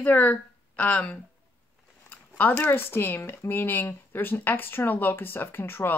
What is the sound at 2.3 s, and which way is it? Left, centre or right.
Speech, left.